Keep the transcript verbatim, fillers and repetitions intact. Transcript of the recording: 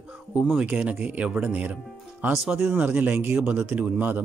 ഉമ്മ വയ്ക്കാനൊക്കെ എവിടെ നേരം? ആസ്വാദ്യത നിറഞ്ഞ ലൈംഗിക ബന്ധത്തിന്റെ ഉന്മാദം.